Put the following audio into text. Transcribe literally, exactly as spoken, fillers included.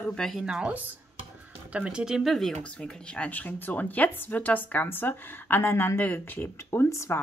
Darüber hinaus, damit ihr den Bewegungswinkel nicht einschränkt. So, und jetzt wird das Ganze aneinander geklebt. Und zwar